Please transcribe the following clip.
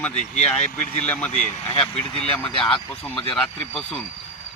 मध्ये ही आहे बीड जिल्ह्यामध्ये. ह्या बीड जिल्ह्यामध्ये आजपासून म्हणजे रात्रीपासून.